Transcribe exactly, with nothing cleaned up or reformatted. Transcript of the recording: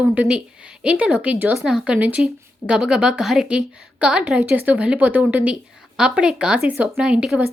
ఉంటుంది. ఇంతలోకి జ్యోత్స్న అక్కడి నుంచి గబగబా కారెక్కి కార్ డ్రైవ్ చేస్తూ వెళ్ళిపోతూ ఉంటుంది. అప్పుడే కాశీ స్వప్న ఇంటికి వస్తూ.